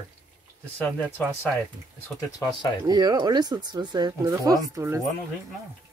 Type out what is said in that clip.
Das sind ja zwei Seiten. Es hat ja zwei Seiten. Ja, alles hat zwei Seiten, oder fast alles. Vorne und hinten auch.